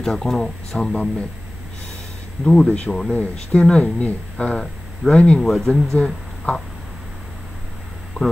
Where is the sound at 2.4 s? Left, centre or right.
Centre.